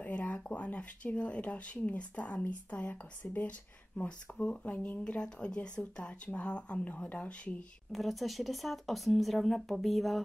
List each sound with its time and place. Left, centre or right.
0.0 s speech: left
4.4 s speech: left
7.9 s speech: centre